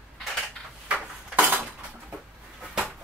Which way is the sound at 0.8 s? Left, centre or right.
Right.